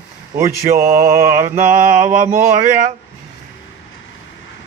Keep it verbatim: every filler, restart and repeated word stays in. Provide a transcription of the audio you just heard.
У Черного моря.